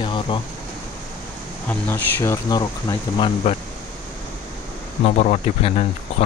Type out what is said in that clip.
Oro I'm not sure norok khwnai de man, but nobar watui phainani.